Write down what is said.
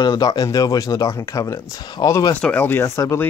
And their version of the Doctrine and Covenants. All the rest are LDS, I believe.